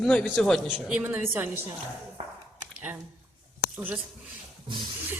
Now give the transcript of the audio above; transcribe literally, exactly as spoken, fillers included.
Ну, від сьогоднішнього. Іменно від сьогоднішнього. Ем, ужас.